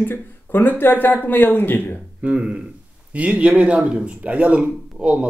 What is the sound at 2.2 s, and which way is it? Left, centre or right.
Speech, right.